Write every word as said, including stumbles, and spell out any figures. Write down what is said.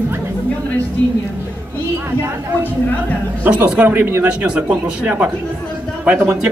С днем рождения. И я очень рада. Ну что, в скором времени начнется конкурс шляпок, поэтому те,